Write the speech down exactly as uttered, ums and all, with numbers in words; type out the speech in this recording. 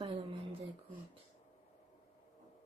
Spider-Man sehr gut.